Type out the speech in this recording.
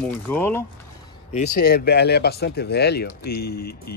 Monjolo. Esse ele é bastante velho e